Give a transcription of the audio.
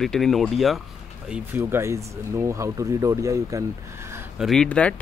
Written in Odia. If you guys know how to read Odia, you can read that.